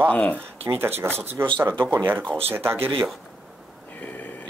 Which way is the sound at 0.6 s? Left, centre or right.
Right.